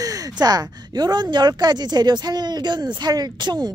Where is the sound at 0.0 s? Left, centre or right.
Right.